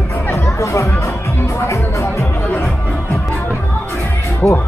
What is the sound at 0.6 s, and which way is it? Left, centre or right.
Music, left.